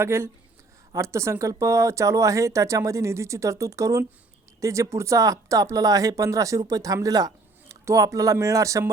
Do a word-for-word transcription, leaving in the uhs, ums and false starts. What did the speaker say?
लागेल. अर्थसंकल्प चालू आहे, त्याच्यामध्ये निधीची तरतूद करून ते जे पुढचा हप्ता आपल्याला आहे पंधराशे रुपये थांबलेला, तो आपल्याला मिळणार शंभर.